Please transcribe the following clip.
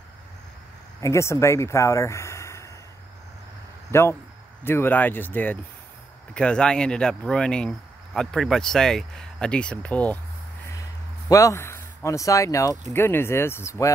And get some baby powder. Don't do what I just did, because I ended up ruining, I'd pretty much say, a decent pool. Well, on a side note, the good news is,